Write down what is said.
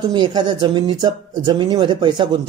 तुम्ही एखाद्या जमिनीमध्ये पैसा गुंतवता.